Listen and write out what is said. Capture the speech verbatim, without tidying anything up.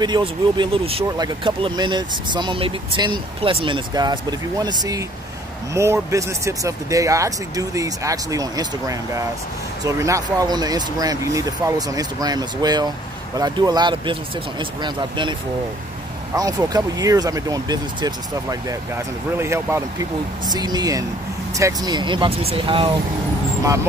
Videos will be a little short, like a couple of minutes, some of maybe ten plus minutes, guys. But if you want to see more business tips of the day, I actually do these actually on Instagram, guys. So if you're not following the Instagram, you need to follow us on Instagram as well. But I do a lot of business tips on Instagram. I've done it for, I don't know, for a couple of years. I've been doing business tips and stuff like that, guys. And it really helped out, and people see me and text me and inbox me, say how my